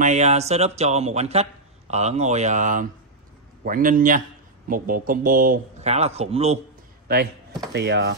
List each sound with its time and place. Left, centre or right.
0.0 s speech: right
7.7 s speech: right